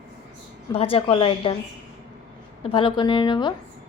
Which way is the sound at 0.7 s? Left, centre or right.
Left.